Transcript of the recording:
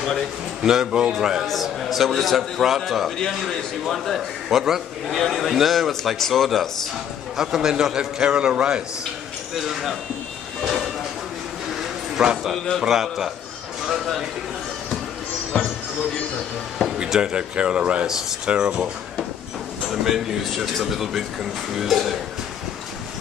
No boiled rice. So we'll just have prata. Biryani rice, you want that? What? Biryani rice. No, it's like sawdust. How can they not have Kerala rice? They don't have. Prata, prata. Paratha and chicken. What about you, Prata? We don't have Kerala rice. It's terrible. The menu's just a little bit confusing.